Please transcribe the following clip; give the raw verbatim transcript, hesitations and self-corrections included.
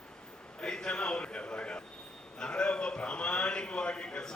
ಐದು ಜನ ಅವ್ರು ಕರೆದಾಗ ನಾಳೆ ಒಬ್ಬ ಪ್ರಾಮಾಣಿಕವಾಗಿ ಕೆಲಸ.